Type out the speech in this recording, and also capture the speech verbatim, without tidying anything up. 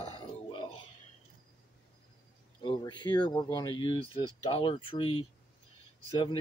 Oh well. Over here, we're going to use this Dollar Tree seventy.